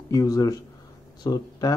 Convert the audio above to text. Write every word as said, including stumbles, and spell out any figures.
users. So tap.